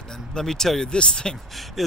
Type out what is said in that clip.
And let me tell you, this thing is